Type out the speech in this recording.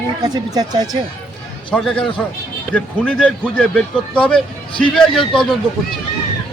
কাছে বিচার চাইছে। সরকার কেন যে খুনিদের খুঁজে বের করতে হবে, সিবিআই যে তদন্ত করছে।